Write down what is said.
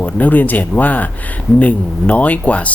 ทย์นักเรียนจะเห็นว่า 1 น้อยกว่า